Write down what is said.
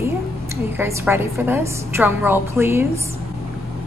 Are you guys ready for this? Drum roll, please.